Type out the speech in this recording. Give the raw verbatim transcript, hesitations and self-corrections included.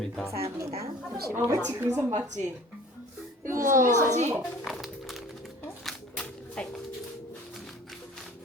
감사합니다. 아, 그치, 금손 맞지? 우와. 아이고.